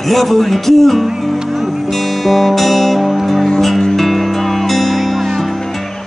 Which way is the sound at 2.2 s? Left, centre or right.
Centre.